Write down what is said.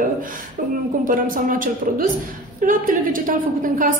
Cumpărăm sau nu acel produs. Laptele vegetal făcut în casă.